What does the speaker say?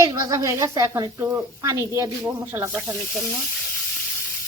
পেঁয়াজ ভাজা হয়ে গেছে, এখন একটু পানি দিয়ে দিব মশলা কষানোর জন্য।